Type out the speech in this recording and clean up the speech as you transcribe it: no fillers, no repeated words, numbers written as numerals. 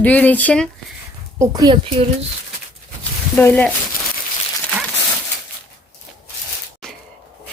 Düğün için oku yapıyoruz. Böyle.